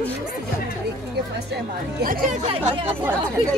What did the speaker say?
देखी के first time आ रही है। अच्छा।